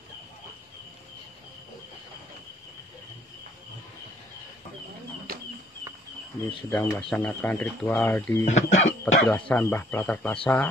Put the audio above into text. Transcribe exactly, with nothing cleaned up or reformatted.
Ini sedang melaksanakan ritual di petilasan Mbah Platar Plaza.